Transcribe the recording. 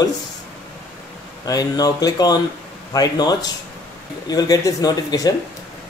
And now click on hide notch. You will get this notification.